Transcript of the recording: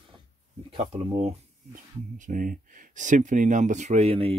A couple of more. See. Symphony number 3 in E.